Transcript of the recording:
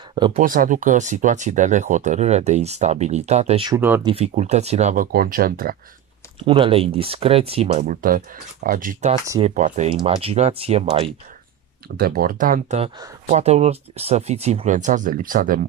Pot să aducă situații de nehotărâre, de instabilitate și uneori dificultăți în a vă concentra. Unele indiscreții, mai multă agitație, poate imaginație mai debordantă, poate uneori să fiți influențați de lipsa de